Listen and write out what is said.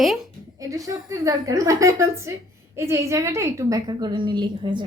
এটা শক্তির দরকার, মানে হচ্ছে এই যে এই জায়গাটা একটু ব্যাখ্যা করে নিলেই হয়ে যাবে।